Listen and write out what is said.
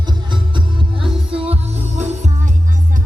ลำสวงคนสายอาสา